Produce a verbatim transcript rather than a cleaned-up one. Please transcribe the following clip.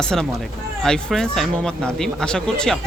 আসসালামু আলাইকুম। Hi friends, আমি মোহাম্মদ নাদিম। আশা করছি।